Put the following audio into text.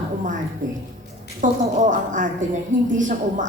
Umarte. Totoo ang arte niya. Hindi siya.